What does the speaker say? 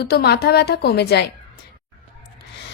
দ্রুত মাথা ব্যথা কমে যায়।